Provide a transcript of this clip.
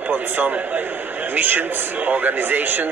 On some missions, organizations.